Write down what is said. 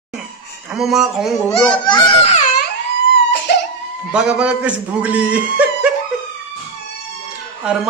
मग मला खाऊन घेऊ दे. बघा बघा कशी फुगली. अरे.